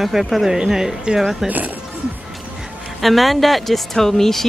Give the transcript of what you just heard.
Sköldpaddor i det här vattnet. Amanda just told me she